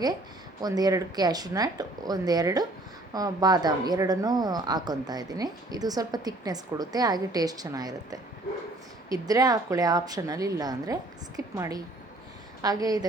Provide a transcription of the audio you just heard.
ಒಂದೆರಡು ಕ್ಯಾಶ್ಯೂನಟ್, ಒಂದೆರಡು ಬಾದಾಮ್ ಎರಡನ್ನೂ ಹಾಕ್ಕೊತಾ ಇದ್ದೀನಿ. ಇದು ಸ್ವಲ್ಪ ತಿಕ್ನೆಸ್ ಕೊಡುತ್ತೆ, ಹಾಗೆ ಟೇಸ್ಟ್ ಚೆನ್ನಾಗಿರುತ್ತೆ. ಇದ್ದರೆ ಹಾಕ್ಕೊಳ್ಳಿ, ಆಪ್ಷನಲ್, ಇಲ್ಲ ಅಂದರೆ ಸ್ಕಿಪ್ ಮಾಡಿ. ಹಾಗೆ.